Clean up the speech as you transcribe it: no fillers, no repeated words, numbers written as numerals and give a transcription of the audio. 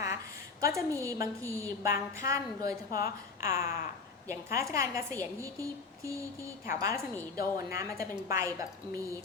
ก็จะมีบางทีบางท่านโดยเฉพาะ อย่างข้าราชการเกษียณที่แถวบ้านรัศมีโดนนะมันจะเป็นใบแบบมี